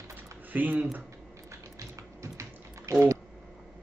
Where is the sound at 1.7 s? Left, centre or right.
Right.